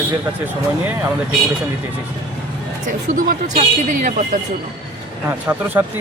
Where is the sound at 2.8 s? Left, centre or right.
Right.